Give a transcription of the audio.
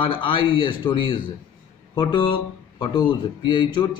R I stories, photo photos, PHOTOS।